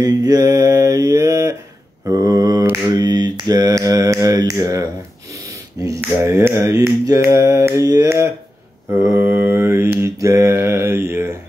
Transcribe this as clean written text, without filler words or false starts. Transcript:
Ijaya, oh Ijaya, Ijaya, Ijaya, oh Ijaya.